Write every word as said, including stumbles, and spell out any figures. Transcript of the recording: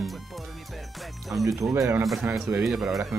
A un youtuber, a una persona que sube vídeos, pero la verdad es que no.